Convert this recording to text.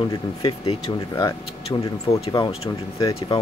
250, 240 volts, 230 volts.